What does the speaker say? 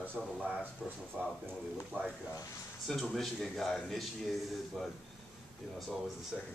I saw the last personal foul penalty. It looked like Central Michigan guy initiated it, but you know, it's always the second.